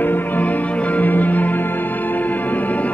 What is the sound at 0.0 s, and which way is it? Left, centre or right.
Music, left.